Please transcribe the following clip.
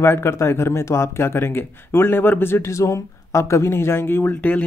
Invite करता है घर में, तो आप क्या करेंगे? You will never visit his home, आप कभी नहीं जाएंगे। You will tell